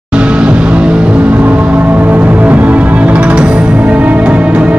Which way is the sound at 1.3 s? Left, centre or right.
Right.